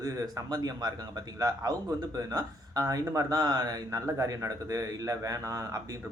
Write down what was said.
சம்பந்தி அம்மா இருக்காங்க பார்த்தீங்களா, அவங்க வந்து பார்த்தீங்கன்னா இந்த மாதிரி தான் நல்ல காரியம் நடக்குது, இல்லை வேணாம் அப்படின்ற.